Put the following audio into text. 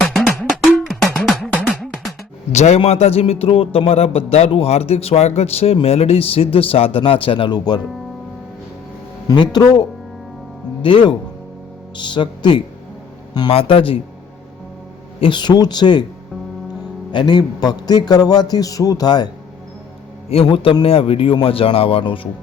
જય માતાજી મિત્રો, તમારા બધાનું હાર્દિક સ્વાગત છે મેલડી સિદ્ધ સાધના ચેનલ ઉપર. મિત્રો, દેવ શક્તિ માતાજી એ શું છે, એની ભક્તિ કરવાથી શું થાય એ હું તમને આ વિડીયોમાં જણાવવાનો છું.